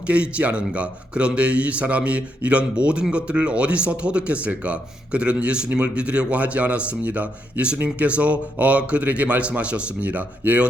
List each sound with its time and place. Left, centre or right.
0.1 s a man's voice: right